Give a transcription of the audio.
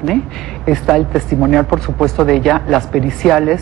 Está el testimonial, por supuesto, de ella, las periciales.